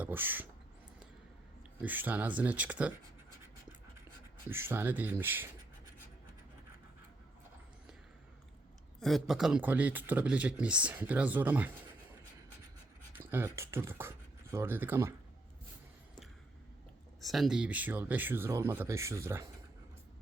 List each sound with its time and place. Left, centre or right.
0.0 s speech: centre
1.8 s speech: centre
4.4 s speech: centre
9.0 s speech: centre
13.1 s speech: centre
17.2 s speech: centre